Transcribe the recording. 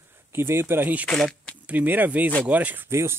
Que veio pela gente pela primeira vez agora, acho que veio.